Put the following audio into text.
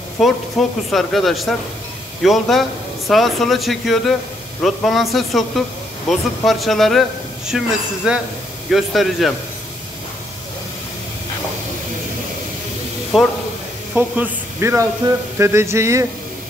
Ford Focus arkadaşlar. Yolda sağa sola çekiyordu. Rot balansa soktuk. Bozuk parçaları şimdi size göstereceğim. Ford Focus 1.6 TDC'yi.